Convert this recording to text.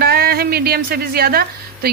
है मीडियम से भी ज़्यादा। तो।